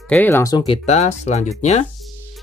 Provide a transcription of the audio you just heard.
Oke, langsung kita selanjutnya.